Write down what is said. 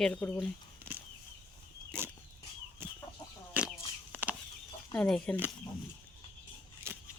Share করবো না। দেখেন।